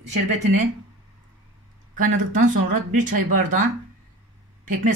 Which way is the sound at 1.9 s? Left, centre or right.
Centre.